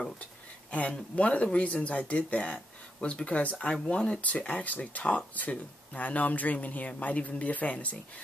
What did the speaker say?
And one of the reasons I did that was because I wanted to actually talk to, now I know I'm dreaming here, it might even be a fantasy.